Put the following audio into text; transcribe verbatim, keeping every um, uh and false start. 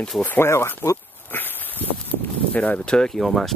Into a flower. Whoop. Head over turkey almost.